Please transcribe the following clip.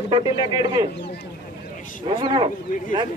Kautilya academy.